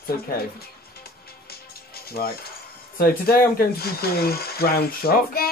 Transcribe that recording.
It's okay. Right. So today I'm going to be doing Groundshock.